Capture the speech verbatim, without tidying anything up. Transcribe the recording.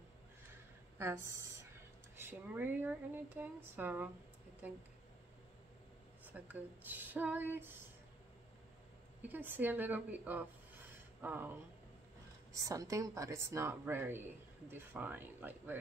as shimmery or anything, so I think it's a good choice. You can see a little bit of um, something, but it's not very defined, like very.